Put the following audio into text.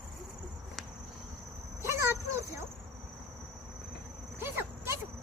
계속 앞으로 오세요. 계속, 계속.